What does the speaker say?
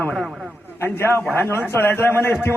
म्हणे. आणि ज्या भयान चढायचं आहे म्हणे ST.